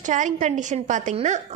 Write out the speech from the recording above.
Steering condition பார்த்தீங்கன்னா.